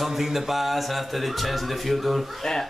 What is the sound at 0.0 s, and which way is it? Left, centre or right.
A man's voice, centre.